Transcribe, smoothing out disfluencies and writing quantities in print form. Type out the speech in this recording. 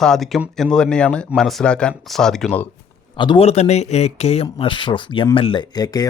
സാധിക്കും എന്ന് തന്നെയാണ് മനസ്സിലാക്കാൻ സാധിക്കുന്നത്. അതുപോലെ തന്നെ AKM Ashraf MLA, AKM.